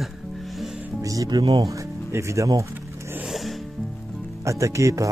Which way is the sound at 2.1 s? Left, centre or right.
Right.